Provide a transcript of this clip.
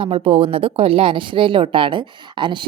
നമ്മൾ പോകുന്നത് കൊല്ലം അനശ്വരയിലോട്ടാണ്.